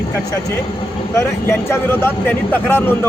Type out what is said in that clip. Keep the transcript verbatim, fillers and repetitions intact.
कक्षाचे, तर यांच्या विरोधात त्यांनी तक्रार नोंदवली.